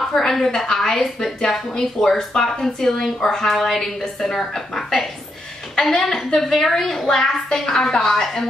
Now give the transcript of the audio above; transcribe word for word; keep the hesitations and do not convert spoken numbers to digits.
For under the eyes, but definitely for spot concealing or highlighting the center of my face. And then the very last thing I got, and